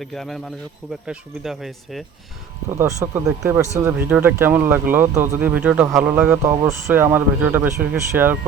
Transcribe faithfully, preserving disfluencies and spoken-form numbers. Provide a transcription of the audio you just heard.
গ্রামের মানুষের খুব একটা সুবিধা হয়েছে। তো দর্শক, তো দেখতেই পাচ্ছেন যে ভিডিওটা কেমন লাগলো। তো যদি ভিডিওটা ভালো লাগে তো অবশ্যই আমার ভিডিওটা বেশি বেশি শেয়ার।